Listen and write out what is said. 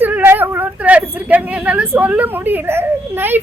எவ்வளோ ஒருத்தர் அடிச்சிருக்காங்க, என்னால சொல்ல முடியல. நைஃப்.